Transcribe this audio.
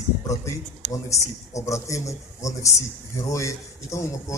Брати, вони всі побратими, вони всі герої. І тому ми